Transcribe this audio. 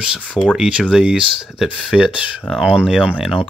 For each of these that fit on them and on.